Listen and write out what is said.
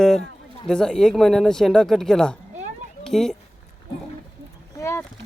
तर त्याचा एक महिन्यानं शेंडा कट केला की.